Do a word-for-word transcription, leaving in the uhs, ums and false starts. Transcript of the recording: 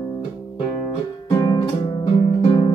(no speech)